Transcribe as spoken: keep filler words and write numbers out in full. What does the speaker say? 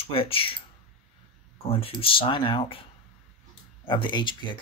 Switch. Going to sign out of the H P account.